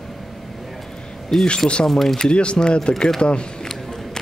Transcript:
И что самое интересное, так это